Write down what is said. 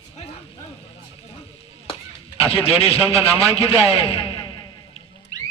असे दोन्ही संघ नामांकित आहे.